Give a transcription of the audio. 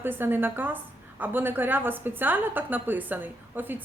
Написаний наказ, або не коряво спеціально так написаний.